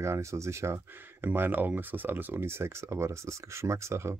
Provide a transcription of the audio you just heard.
Gar nicht so sicher. In meinen Augen ist das alles Unisex, aber das ist Geschmackssache.